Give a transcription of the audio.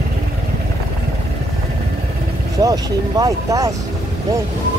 So she invite us. Eh?